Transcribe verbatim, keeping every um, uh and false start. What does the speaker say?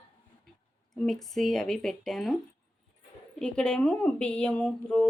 Mixie అవి పెట్టాను. ఇక్కడేమో బియ్యము రో.